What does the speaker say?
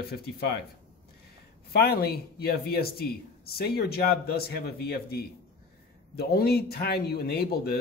55. Finally, you have VSD. Say your job does have a VFD. The only time you enable this